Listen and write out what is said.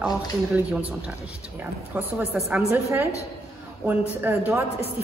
Auch den Religionsunterricht. Ja. Kosovo ist das Amselfeld und dort ist die